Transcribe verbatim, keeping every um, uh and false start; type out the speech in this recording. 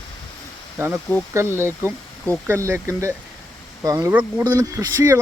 ഇതാണ് കൂക്കൽ ലേക്കും കൂക്കൽ ലേക്കിന്റെ ഭാഗങ്ങൾ. ഇവിടെ കൂടുതലും കൃഷിയുള്ള.